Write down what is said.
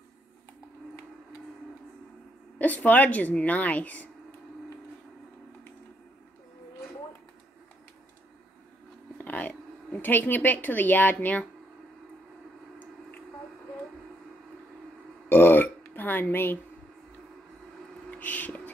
This forage is nice. Alright, I'm taking it back to the yard now. Pardon me. Shit.